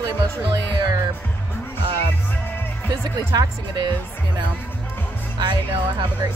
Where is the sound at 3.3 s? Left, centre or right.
Right.